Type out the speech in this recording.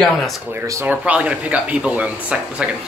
Down escalator, so we're probably going to pick up people on the second